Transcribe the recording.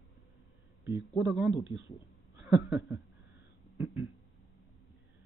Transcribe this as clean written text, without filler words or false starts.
比郭德纲都低俗。